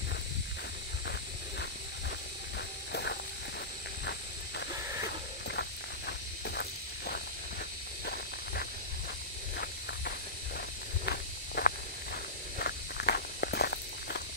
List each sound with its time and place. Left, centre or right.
2.9 s walk: left
5.5 s walk: left
8.0 s snake: left
11.1 s walk: left